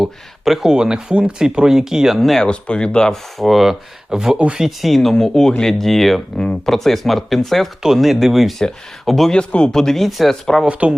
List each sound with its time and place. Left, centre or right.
0.0 s speech: centre
2.4 s speech: centre
3.3 s speech: centre
6.3 s speech: centre
9.3 s speech: left
9.7 s speech: centre
10.7 s speech: right